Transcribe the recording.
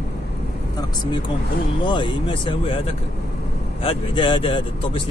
تنقسم لكم والله ما ساوي هذاك، هاد بعدا هذا الطوبيس.